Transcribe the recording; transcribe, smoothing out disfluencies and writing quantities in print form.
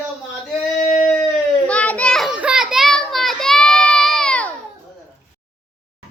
Mahadev. Mahadev, Mahadev, Mahadev.